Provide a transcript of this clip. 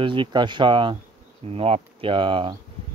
Să zic așa, noaptea.